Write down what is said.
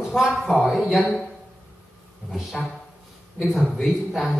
Thoát khỏi danh và sắc. Đức Phật ví chúng ta.